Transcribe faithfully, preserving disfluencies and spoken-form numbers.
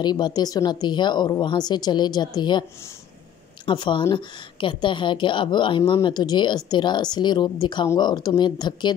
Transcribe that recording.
बातें सुनाती है और वहाँ से चले जाती है। अफ़ान कहता है कि अब आयमा, मैं तुझे तेरा असली रूप दिखाऊंगा और तुम्हें धक्के।